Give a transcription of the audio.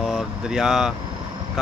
और दरिया।